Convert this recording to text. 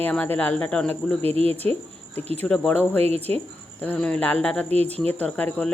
আমাদের লাল ডাঁটা অনেকগুলো বেরিয়েছে, তো কিছুটা বড় হয়ে গেছে। তখন ওই লাল ডাঁটা দিয়ে ঝিঙের তরকারি করলে।